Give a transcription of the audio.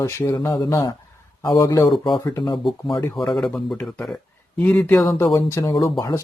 ಶೇರನ್ನ ಅದನ್ನ ಆವಾಗಲೇ ಅವರು ಪ್ರಾಫಿಟ್ ಅನ್ನ ಬುಕ್ ಮಾಡಿ ಹೊರಗಡೆ ಬಂದ್ಬಿಟ್ಟಿರ್ತಾರೆ. ಈ ರೀತಿಯಾದಂತಹ ವಂಚನೆಗಳು ಬಹಳಷ್ಟು.